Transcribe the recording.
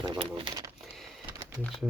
Aivan on. Eikö se